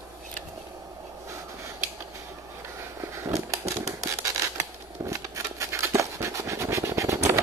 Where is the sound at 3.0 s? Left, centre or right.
Right.